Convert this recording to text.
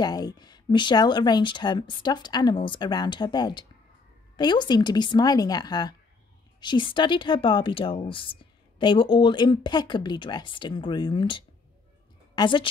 Day, Michelle arranged her stuffed animals around her bed. They all seemed to be smiling at her. She studied her Barbie dolls. They were all impeccably dressed and groomed. As a